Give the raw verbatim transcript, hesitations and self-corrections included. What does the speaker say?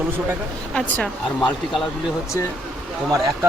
ষোলোশো টাকা। আচ্ছা। আর মাল্টি কালারগুলি হচ্ছে তোমার এক।